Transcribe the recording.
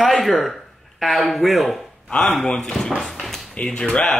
Tiger at will. I'm going to choose a giraffe.